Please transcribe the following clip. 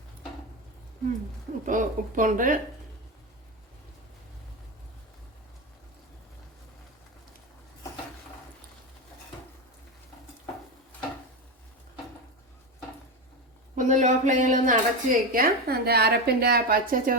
ഇപ്പോൾ ഉപ്പുണ്ട്. ഒന്ന് ലോ ഫ്ലെയിമിലൊന്ന് അടച്ച് വയ്ക്കാം. അതിന്റെ അരപ്പിന്റെ പച്ച.